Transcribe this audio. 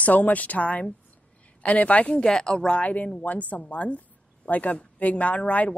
So much time. And if I can get a ride in once a month, like a big mountain ride.